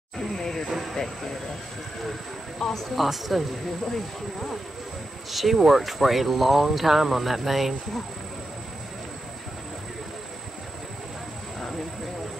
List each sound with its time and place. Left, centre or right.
0.4 s a sound: centre
2.6 s speech: centre
3.0 s speech: centre
3.9 s speech: centre
5.3 s speech: centre